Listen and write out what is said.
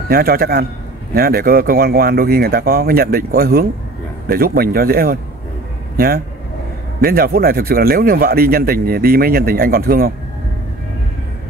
Nhá, cho chắc ăn nhá, để cơ quan công an đôi khi người ta có cái nhận định, có cái hướng để giúp mình cho dễ hơn nhá. Đến giờ phút này thực sự là nếu như vợ đi nhân tình thì đi mấy nhân tình anh còn thương không?